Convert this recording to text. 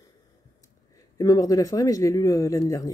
Les Mémoires de la forêt, mais je l'ai lu l'année dernière.